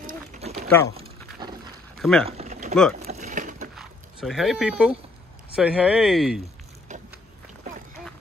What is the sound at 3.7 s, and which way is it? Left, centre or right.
Speech, centre.